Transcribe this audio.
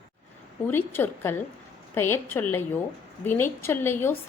உரிச்சொற்கள் பெயர்ச்சொல்லையோ வினைச்சொல்லையோ.